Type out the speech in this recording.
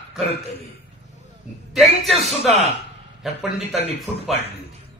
कर्तव्य. त्यांचे सुद्धा ह्या पंडितांनी फूट पाडली होती.